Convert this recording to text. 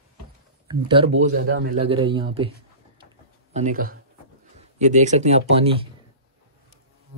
डर बहुत ज़्यादा हमें लग रहा है यहाँ पे आने का। ये देख सकते हैं आप पानी।